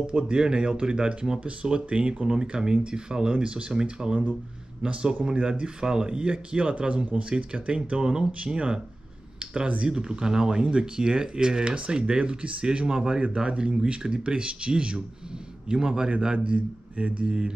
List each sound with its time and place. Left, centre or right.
0.0 s speech: right
1.4 s speech: right
8.0 s speech: centre
9.4 s a sound: right
9.8 s speech: centre
12.7 s speech: right
16.9 s speech: right